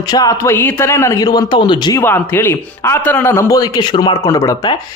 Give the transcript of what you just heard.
ಅಥವಾ ಈತನೇ ನನಗಿರುವಂಥ ಒಂದು ಜೀವ ಅಂತ ಹೇಳಿ ಆತನನ್ನ ನಂಬೋದಕ್ಕೆ ಶುರು ಮಾಡ್ಕೊಂಡು ಬಿಡುತ್ತೆ.